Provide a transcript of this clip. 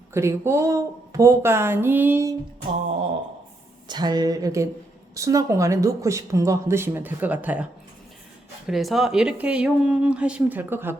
그리고 보관이 잘 이렇게 수납 공간에 넣고 싶은 거 넣으시면 될 것 같아요. 그래서 이렇게 이용하시면 될 것 같고.